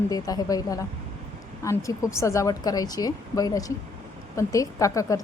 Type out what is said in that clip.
देत आहे बैलाला. आणखी खूप सजावट करायची आहे बैलाची, पण ते काका.